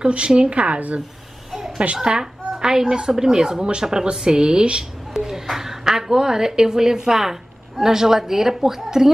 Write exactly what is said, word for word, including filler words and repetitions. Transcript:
Que eu tinha em casa. Mas tá aí minha sobremesa. Eu vou mostrar pra vocês. Agora eu vou levar na geladeira por trinta.